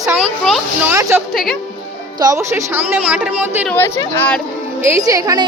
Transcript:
Sound pro নয়াচক থেকে। তো অবশ্যই সামনে মাঠের মধ্যে রয়েছে। আর এই যে এখানে।